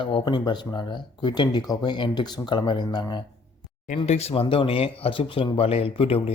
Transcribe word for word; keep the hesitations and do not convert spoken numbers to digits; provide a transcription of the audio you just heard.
Opening பேட்ஸ்மேனாக குவிட்டன் டிகாக்கும் ஹென்ட்ரிக்ஸும் களமிறந்தாங்க. Hendricks வந்தவொடனேயே Arshdeep Singh பாலை LBW.